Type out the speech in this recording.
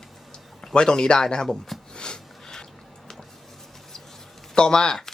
ไว้ตรงนี้ได้นะครับผม ต่อมา